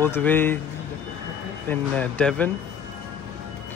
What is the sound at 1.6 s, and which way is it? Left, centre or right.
Speech, centre.